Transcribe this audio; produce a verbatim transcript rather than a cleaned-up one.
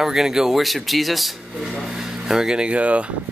Now we're gonna go worship Jesus, and we're gonna go.